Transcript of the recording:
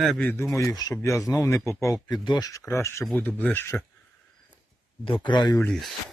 Небі, думаю, щоб я знов не попав під дощ, краще буду ближче до краю лісу.